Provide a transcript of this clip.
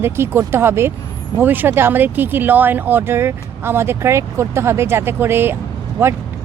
কি করতে হবে, ভবিষ্যতে আমাদের কি কি law and order আমাদের কারেক্ট করতে হবে, যাতে করে হোয়াট.